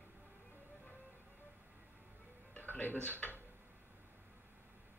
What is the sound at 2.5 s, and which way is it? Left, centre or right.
Music, left.